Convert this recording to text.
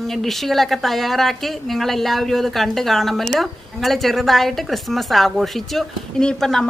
ഡിഷുകളൊക്കെ തയ്യാറാക്കി. നിങ്ങളെല്ലാവരും അത് കണ്ടു കാണുമല്ലോ. ഞങ്ങൾ ചെറുതായിട്ട് ക്രിസ്മസ് ആഘോഷിച്ചു. ഇനിയിപ്പം.